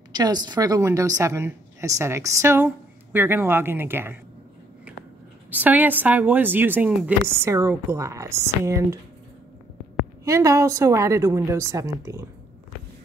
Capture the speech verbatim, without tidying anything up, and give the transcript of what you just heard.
Just for the Windows seven aesthetics. So we're gonna log in again. So yes, I was using this Cerroglass, and, and I also added a Windows seven theme.